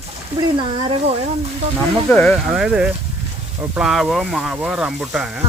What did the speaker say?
ഇവിടെ ഈ നാരകോ നമുക്ക് അതായത് പ്ലാവ്, മാവ്, റംബുട്ടാന്.